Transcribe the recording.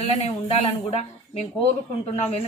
ఉండాలని కూడా మేము కోరుకుంటున్నాం.